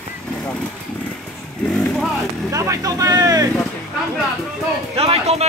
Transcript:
Dawaj, Tomek! Dawaj, Tomek!